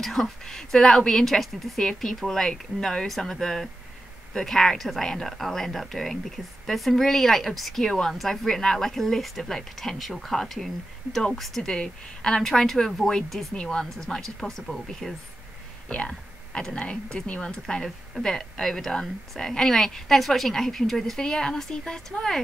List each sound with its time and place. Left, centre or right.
0.0 s speech: centre